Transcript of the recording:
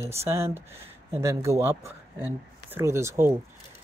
sand and then go up and through this hole.